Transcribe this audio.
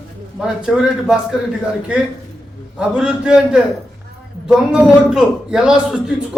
మన చెవిరెడ్డి భాస్కర్ రెడ్డి గారికి అభివృద్ధి అంటే దొంగ ఓట్లు ఎలా సృష్టించుకో.